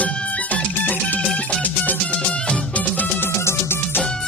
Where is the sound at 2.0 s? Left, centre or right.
Left.